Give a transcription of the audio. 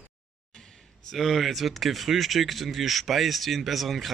So, jetzt wird gefrühstückt und gespeist wie in besseren Kreisen.